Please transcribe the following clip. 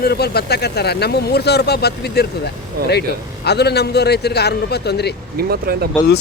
ರೂಪಾಯಿ ಭತ್ತ ಕತ್ತಾರ, ನಮ್ಮ 3000 ರೂಪಾಯಿ ಭತ್ತ ಬಿದ್ದಿರ್ತದೆ ರೈಟು. ಅದ್ರಲ್ಲಿ ನಮ್ದು ರೈತರಿಗೆ 600 ರೂಪಾಯಿ ತೊಂದ್ರೆ. ನಿಮ್ಮ ಹತ್ರ ಇಂದ.